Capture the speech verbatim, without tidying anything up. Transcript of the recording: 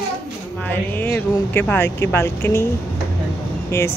हमारे रूम के बाहर की बालकनी ये।